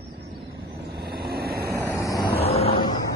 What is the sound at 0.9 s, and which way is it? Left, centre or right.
Vehicle, right.